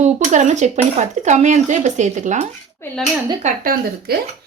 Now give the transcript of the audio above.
உப்பு காரம்லாம் செக் பண்ணி பார்த்துட்டு கம்மியாக இருந்துச்சுன்னா இப்போ சேர்த்துக்கலாம். இப்போ எல்லாமே வந்து கரெக்டாக வந்துருக்கு.